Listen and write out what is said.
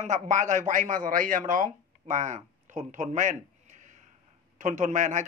ថាបើកឲ្យវាយមកសេរីតែម្ដងបាទធនធនមែនធនធនមែនហើយ។